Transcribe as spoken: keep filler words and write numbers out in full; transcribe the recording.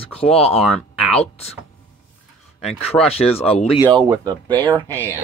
Claw arm out and crushes a Leo with a bare hand.